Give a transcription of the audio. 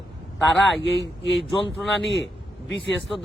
তারা এই যন্ত্রণা নিয়ে বিসিএস তো।